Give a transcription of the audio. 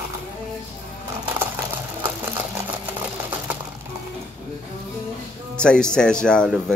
Taste test, y'all, the